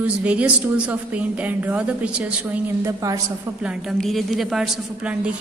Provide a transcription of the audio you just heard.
Use various tools of paint and draw the picture showing in the parts of a plant. हम धीरे धीरे parts of a plant.